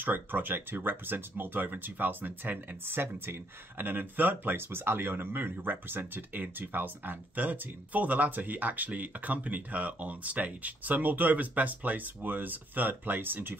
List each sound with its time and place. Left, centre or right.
0.0 s speech: right